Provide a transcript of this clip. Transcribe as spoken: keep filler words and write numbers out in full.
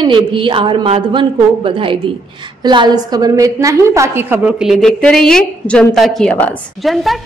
ने भी are Madhavan को बधाई दी। फिलहाल इस खबर में इतना ही। बाकी खबरों के लिए देखते रहिए जनता की आवाज। जनता।